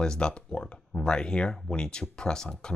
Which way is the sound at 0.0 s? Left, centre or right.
Centre.